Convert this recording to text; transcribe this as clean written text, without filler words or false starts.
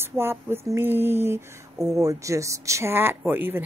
Swap with me, or just chat, or even